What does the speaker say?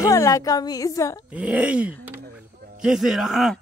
Con la camisa. ¡Ey! ¿Qué será?